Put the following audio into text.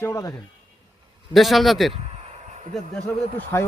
ওটা দেখেন। দেশাল জাতের। এটা দেশের ভিতরে একটু।